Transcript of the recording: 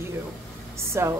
you. So.